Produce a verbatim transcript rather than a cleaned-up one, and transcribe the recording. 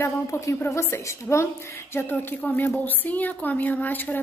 Gravar um pouquinho pra vocês, tá bom? Já tô aqui com a minha bolsinha, com a minha máscara.